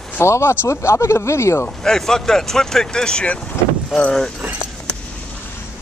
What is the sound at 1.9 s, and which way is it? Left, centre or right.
Speech, centre.